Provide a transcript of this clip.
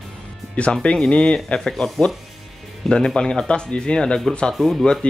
Di samping ini efek output, dan yang paling atas di sini ada grup 1, 2,